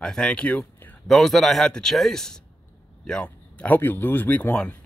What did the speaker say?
I thank you. Those that I had to chase, yo, I hope you lose week one.